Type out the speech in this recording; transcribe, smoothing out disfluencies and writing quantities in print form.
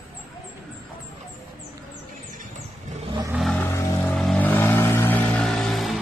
(no speech)